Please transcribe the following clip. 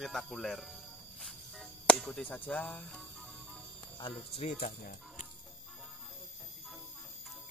Spektakuler. Ikuti saja alur ceritanya.